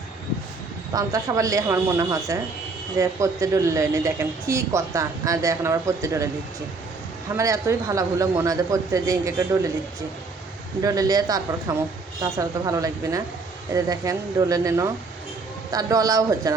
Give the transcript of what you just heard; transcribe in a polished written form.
পান্তা খাবার নিয়ে আমার মনে হচ্ছে যে পড়তে ডলে নি। দেখেন কি কথা, আর দেখেন আবার পড়তে ডলে দিচ্ছি। আমার এতই ভালো ভালো মনে হয় যে প্রত্যেক দিন একটা ডলে দিচ্ছি, ডলে নিয়ে তারপর খামো, তাছাড়া তো ভালো লাগবে না। এটা দেখেন ডলে নেন, তার ডলাও হচ্ছে না।